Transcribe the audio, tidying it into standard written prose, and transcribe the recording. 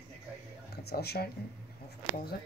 Kannst ausschalten. Auf Pause.